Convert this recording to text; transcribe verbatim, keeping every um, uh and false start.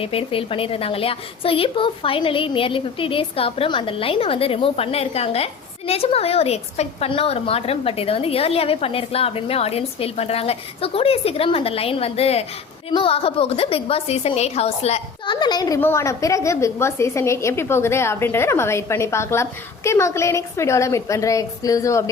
பேர் ஃபீல் பண்ணிட்டு இருந்தாங்க இல்லையா? ஸோ இப்போ finally nearly fifty டேஸ்க்கு அப்புறம் அந்த லைனை வந்து ரிமூவ் பண்ண இருக்காங்க. இது நிஜமாவே ஒரு எக்ஸ்பெக்ட் பண்ண ஒரு மாற்றம். பட் இதை வந்து இயர்லியாகவே பண்ணியிருக்கலாம் அப்படின்னு ஆடியன்ஸ் ஃபீல் பண்ணுறாங்க. ஸோ கூடிய சீக்கிரம் அந்த லைன் வந்து ரிமூவ் ஆக போகுது Bigg Boss season eight ஹவுஸ்ல. So அந்த லைன் ரிமூவ் ஆன பிறகு Bigg Boss season eight எப்படி போகுது அப்படின்றத நம்ம வெயிட் பண்ணி பார்க்கலாம். ஓகே மக்களே, நெக்ஸ்ட் வீடியோவில் மீட் பண்ணுறேன். எக்ஸ்க்ளூசிவ்.